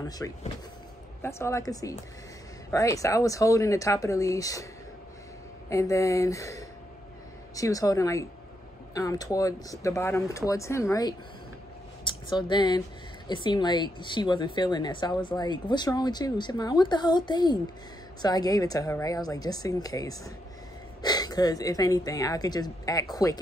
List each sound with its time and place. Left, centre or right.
0.2 s speech: centre
5.7 s speech: centre